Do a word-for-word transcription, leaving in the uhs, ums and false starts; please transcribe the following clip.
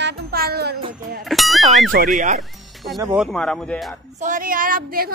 यार तुम पागल हो गए यार। I am sorry यार, तुमने बहुत मारा मुझे यार। सॉरी यार, आप देखो।